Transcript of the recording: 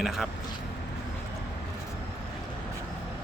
นะครับ